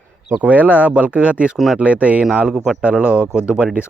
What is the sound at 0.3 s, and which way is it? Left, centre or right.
Speech, right.